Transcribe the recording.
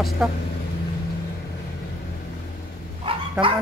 Basta. Tama.